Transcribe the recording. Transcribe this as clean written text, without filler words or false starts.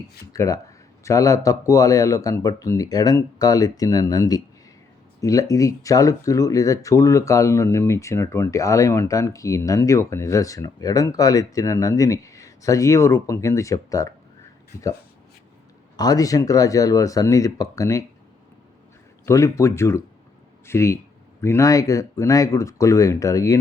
ఇక్కడ చాలా తక్కువ ఆలయాల్లో కనపడుతుంది ఎడంకాలెత్తిన నంది. ఇలా ఇది చాళుక్యులు లేదా చోళుల కాలంలో నిర్మించినటువంటి ఆలయం అంటానికి ఈ నంది ఒక నిదర్శనం. ఎడంకాలెత్తిన నందిని సజీవ రూపం కింద చెప్తారు. ఇక ఆదిశంకరాచార్యుల వారి సన్నిధి పక్కనే తొలి పూజ్యుడు శ్రీ వినాయకుడు కొలువై ఉంటారు.